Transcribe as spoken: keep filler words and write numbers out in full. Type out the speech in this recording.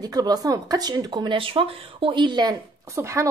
ديك البلاصة ما بقاتش عندكم ناشفة. والا سبحان.